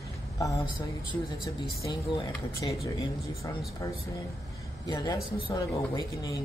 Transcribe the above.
So you're choosing to be single and protect your energy from this person. Yeah, that's some sort of awakening.